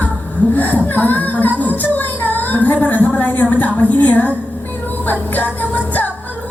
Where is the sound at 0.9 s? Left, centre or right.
Left.